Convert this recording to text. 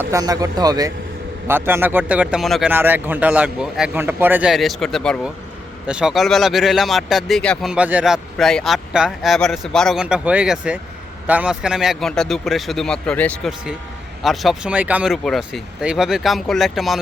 রান্না করতে হবে। ভাত রান্না করতে করতে মনে করেন আরও 1 ঘন্টা লাগবো, 1 ঘন্টা পরে যাই রেস্ট করতে পারবো। তো সকালবেলা বেরোলাম 8টার দিক, এখন বাজে রাত প্রায় 8টা, এবার 12 ঘন্টা হয়ে গেছে। তার মাঝখানে আমি 1 ঘন্টা দুপুরে শুধুমাত্র রেস্ট করছি, আর সবসময় কামের উপর আছি। তো এইভাবে কাম করলে একটা মানুষ।